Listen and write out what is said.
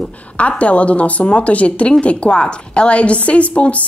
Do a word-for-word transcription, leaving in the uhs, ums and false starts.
A tela do nosso Moto G trinta e quatro, ela é de seis ponto